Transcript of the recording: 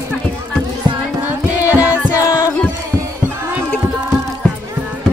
तेरा श्याम।